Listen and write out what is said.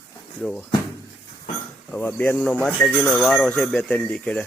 જુઓ, હવે બેનનો માતાજીનો વારો છે 2-3 દી કેડે.